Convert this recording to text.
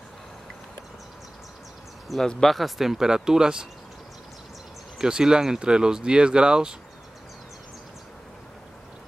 Las bajas temperaturas que oscilan entre los 10 grados.